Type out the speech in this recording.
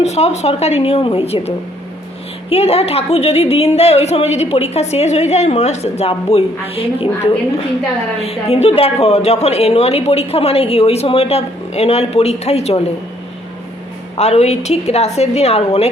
সব সরকারি নিয়ম হয়েছে তো। কি দেখ, ঠাকুর যদি দিন দেয়, ওই সময় যদি পরীক্ষা শেষ হয়ে যায়, মাস যাবই। কিন্তু দেখো, যখন অ্যানুয়ালি পরীক্ষা মানে কি, ওই সময়টা অ্যানুয়াল পরীক্ষাই চলে। আর ওই ঠিক রাসের দিন আর অনেক।